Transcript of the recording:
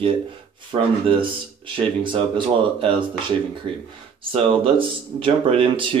Get from this shaving soap as well as the shaving cream. So let's jump right into